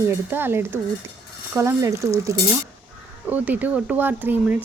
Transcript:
எடுத்து அதில் எடுத்து ஊற்றி குழம்புல எடுத்து ஊற்றிக்கணும். ஊற்றிட்டு ஒரு 2 or 3 minutes.